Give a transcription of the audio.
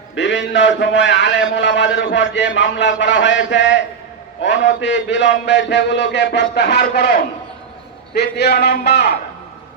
বিভিন্ন সময় আলেম ওলামাদের উপর যে মামলা করা হয়েছে, অনতি বিলম্বে সেগুলোকে প্রত্যাহার করুন। তৃতীয় নম্বর,